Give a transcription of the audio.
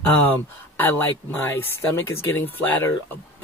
I like my stomach is getting flatter.